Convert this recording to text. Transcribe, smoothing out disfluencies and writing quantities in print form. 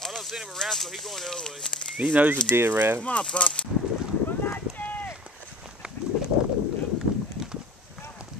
I don't see him a rascal. He going the other way. He knows a dead rabbit. Come on, pup.